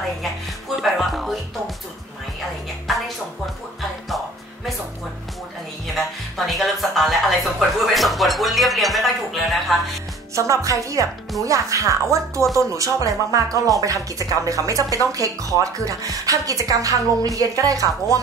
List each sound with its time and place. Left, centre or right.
0.7 s music: centre
2.9 s music: centre
5.9 s music: centre
7.8 s speech: centre
10.3 s a woman's voice: right